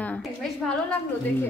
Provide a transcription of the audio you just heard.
বেশ ভালো লাগলো দেখে।